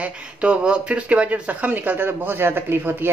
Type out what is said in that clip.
तो फिर उसके बाद जब ज़ख़म निकलता है तो बहुत ज़्यादा तकलीफ़ होती है।